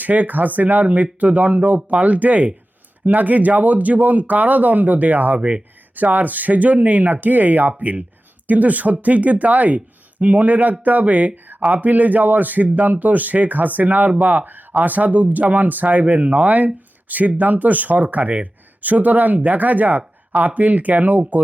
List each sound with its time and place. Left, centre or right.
0.0 s speech: right
5.4 s speech: right
5.9 s speech: right